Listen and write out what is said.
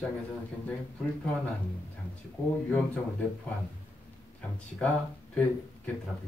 입장에서는 굉장히 불편한 장치고 위험성을 내포한 장치가 되겠더라고요.